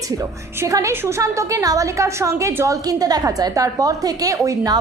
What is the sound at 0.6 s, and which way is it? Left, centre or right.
A woman's voice, right.